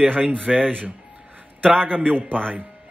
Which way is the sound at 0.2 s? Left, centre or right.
Right.